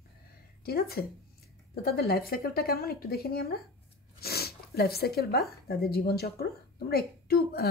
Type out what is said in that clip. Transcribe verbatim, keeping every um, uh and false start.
ঠিক আছে? তো তাদের লাইফ সাইকেলটা কেমন একটু দেখে নিই আমরা। লাইফ সাইকেল বা তাদের জীবনচক্র তোমরা একটু।